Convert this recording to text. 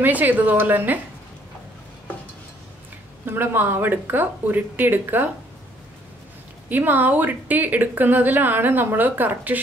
ചെയ്തതുപോലെ തന്നെ നമ്മുടെ മാവെടുക്കുക, ഉരുട്ടിയെടുക്കുക. ഈ മാവ് ഉരുട്ടി എടുക്കുന്നതിലാണ് നമ്മൾ കറക്റ്റ്.